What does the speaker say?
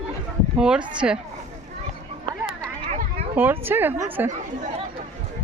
Horse છે, horse છે કે શું છે?